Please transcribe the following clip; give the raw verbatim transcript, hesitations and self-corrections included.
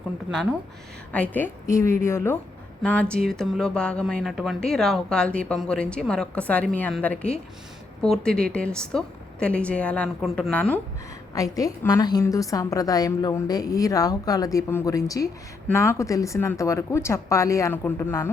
అనుకుంటున్నాను. అయితే ఈ వీడియోలో నా జీవితంలో భాగమైనటువంటి రాహుకాల దీపం గురించి మరొక్కసారి మీ అందరికీ పూర్తి డీటెయిల్స్తో తెలియజేయాలనుకుంటున్నాను. అయితే మన హిందూ సాంప్రదాయంలో ఉండే ఈ రాహుకాల దీపం గురించి నాకు తెలిసినంత వరకు చెప్పాలి అనుకుంటున్నాను.